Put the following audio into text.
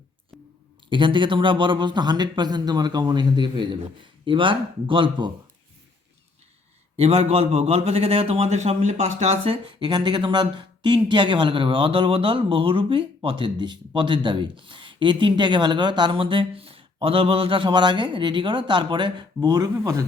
এখান থেকে তোমরা বড় প্রশ্ন 100% তোমার কমন এখান থেকে পেয়ে যাবে। এবার গল্প। গল্প থেকে দেখো তোমাদের সব মিলে 5টা আছে। এখান থেকে তোমরা 3টি আগে ভালো করে পড়ো, অদল বদল, বহুরূপী, পথের দাবি, এই 3টি আগে ভালো করো। তার মধ্যে অদল বদলটা সবার আগে রেডি করো, তারপরে বহুরূপী, পথের।